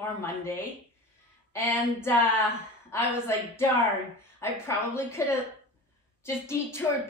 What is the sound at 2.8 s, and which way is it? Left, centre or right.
A woman's voice, centre.